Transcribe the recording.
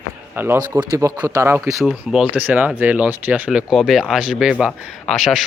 আর launch কর্তৃপক্ষ তারাও কিছু বলতেছে না যে লঞ্চটি আসলে কবে আসবে বা আসার।